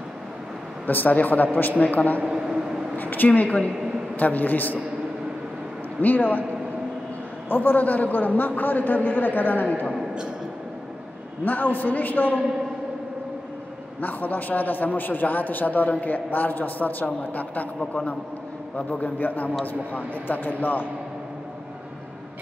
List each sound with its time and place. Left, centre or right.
0.8 s a man's voice: left
2.2 s a sound: centre
3.0 s a man's voice: left
5.9 s a man's voice: left
7.4 s a man's voice: left
11.4 s a man's voice: left
14.0 s a man's voice: left
17.7 s a man's voice: centre
18.8 s a man's voice: left